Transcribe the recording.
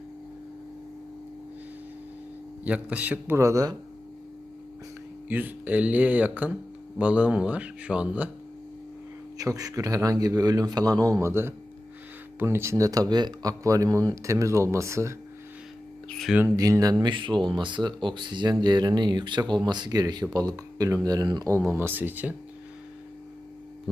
Yaklaşık burada 150'ye yakın balığım var şu anda. Çok şükür herhangi bir ölüm falan olmadı. Bunun için de tabi akvaryumun temiz olması, suyun dinlenmiş su olması, oksijen değerinin yüksek olması gerekiyor balık ölümlerinin olmaması için.